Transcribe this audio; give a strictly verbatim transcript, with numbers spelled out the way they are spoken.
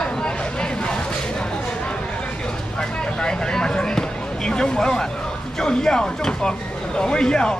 来来来嘛，啥？伊种无拢啊，这种鱼仔吼，种大大尾鱼仔吼。